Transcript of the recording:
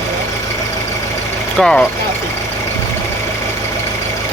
ก็ 90